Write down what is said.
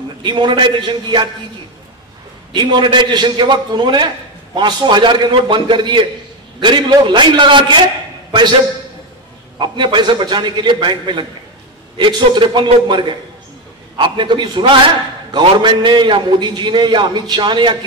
Demonetisation की याद कीजिए। डिमोनेटाइजेशन के वक्त उन्होंने 500 हजार के नोट बंद कर दिए। गरीब लोग लाइन लगा के पैसे, अपने पैसे बचाने के लिए बैंक में लग गए। 153 लोग मर गए। आपने कभी सुना है गवर्नमेंट ने या मोदी जी ने या अमित शाह ने या?